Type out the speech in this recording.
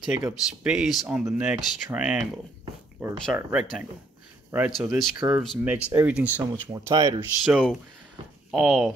Take up space on the next triangle, or sorry, rectangle, right? So this curves makes everything so much more tighter. So all